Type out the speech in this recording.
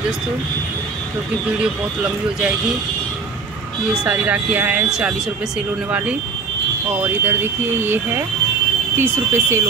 दोस्तों, क्योंकि वीडियो बहुत लंबी हो जाएगी। ये सारी राखियाँ हैं 40 रुपये सेल होने वाली। और इधर देखिए ये है 30 रुपये सेल।